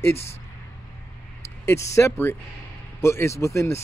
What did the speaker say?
It's separate, but it's within the